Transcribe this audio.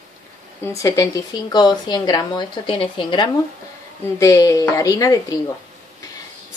75 o 100 gramos, esto tiene 100 gramos de harina de trigo.